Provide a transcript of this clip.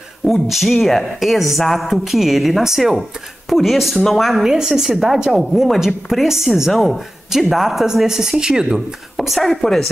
O dia exato que ele nasceu. Por isso, não há necessidade alguma de precisão de datas nesse sentido. Observe, por exemplo,